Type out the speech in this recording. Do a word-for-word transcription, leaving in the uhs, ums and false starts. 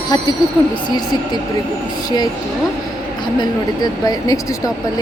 ಹತ್ತಿ ಕೂತ್ಕೊಂಡ್ವಿ, ಸೀಟ್ ಸಿಕ್ತು ಇಬ್ಬರಿಗೂ, ಖುಷಿ ಆಯಿತು. ಆಮೇಲೆ ನೋಡಿದ್ರೆ ಅದು ಬೈ ನೆಕ್ಸ್ಟ್ ಸ್ಟಾಪಲ್ಲಿ.